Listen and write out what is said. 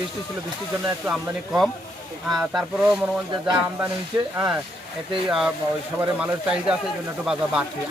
বৃষ্টি ছিল, বৃষ্টির জন্য একটু আমদানি কম। তারপরেও মনে করেন যে যা আমদানি হয়েছে, হ্যাঁ, এতেই সবার মালের চাহিদা আছে, এই জন্য একটু বাজার বাড়ছে।